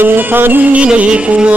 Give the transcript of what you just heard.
Anni nel cuore.